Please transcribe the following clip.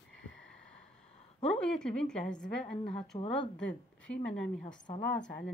رؤية البنت العزباء أنها تردد في منامها الصلاة على.